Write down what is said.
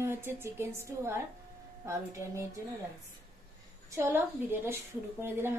হচ্ছে chicken stew আর পাউরুটি, আর মেয়ের জন্য রাইস। চলো ভিডিওটা শুরু করে দিলাম।